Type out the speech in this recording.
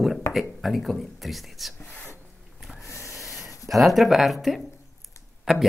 E malinconia, tristezza. Dall'altra parte abbiamo